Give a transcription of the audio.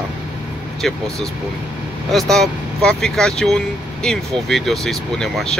Ce pot să spun? Asta va fi ca și un info video, să-i spunem așa.